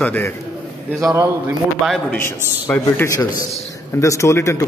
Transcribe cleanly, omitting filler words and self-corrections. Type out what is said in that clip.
Are there? These are all removed by Britishers. By Britishers. And they stole it and took.